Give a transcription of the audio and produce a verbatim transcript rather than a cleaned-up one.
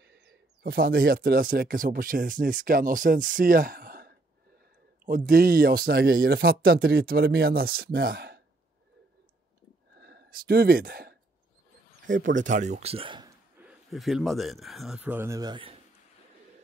Vad fan det heter det där strecket så på sniskan. Och sen C och D och såna här grejer. Jag fattar inte riktigt vad det menas med. Stuvid. Hej på detalj också. Vi filmar dig nu. Jag flög den iväg.